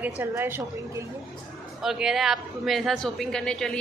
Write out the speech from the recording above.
आगे चल रहा है शॉपिंग के लिए और कह रहे हैं आप मेरे साथ शॉपिंग करने चलिए।